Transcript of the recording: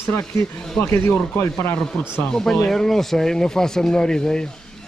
Será que qualquer dia o recolhe para a reprodução? Companheiro, não sei, não faço a menor ideia.